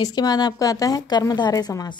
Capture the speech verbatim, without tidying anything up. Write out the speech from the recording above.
इसके बाद आपका आता है कर्मधारय समास।